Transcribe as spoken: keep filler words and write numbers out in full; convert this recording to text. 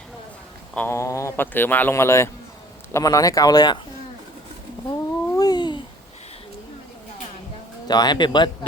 อ๋อพอถือมาลงมาเลย แล้วมานอนให้เกาเลยอ่ะ โอ้ย จอ Happy Birthday.